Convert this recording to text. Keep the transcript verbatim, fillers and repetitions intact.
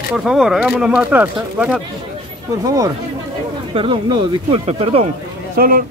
Por favor, hagámonos más atrás. Van a... Por favor. Perdón, no, disculpe, perdón. Solo.